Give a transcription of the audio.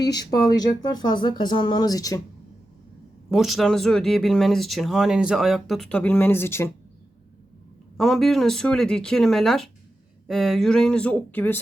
İş bağlayacaklar fazla kazanmanız için. Borçlarınızı ödeyebilmeniz için, hanenizi ayakta tutabilmeniz için. Ama birinin söylediği kelimeler yüreğinizi ok gibi.